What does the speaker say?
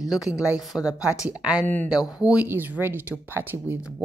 Looking like for the party and who is ready to party with.